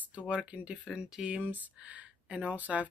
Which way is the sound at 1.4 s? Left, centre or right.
Right.